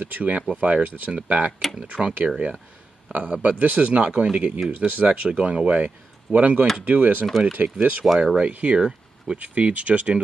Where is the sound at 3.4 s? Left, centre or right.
Right.